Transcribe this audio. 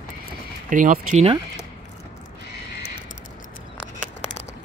Heading off Tina.